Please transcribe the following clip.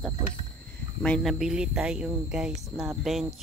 Tapos may nabili tayong guys na bench.